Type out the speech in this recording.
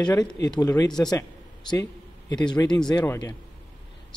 Measure it, it will read the same. See, it is reading 0 again.